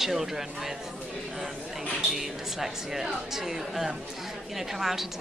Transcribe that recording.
Children with ADD and dyslexia to come out into